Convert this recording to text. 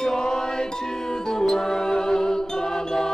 Joy to the world, the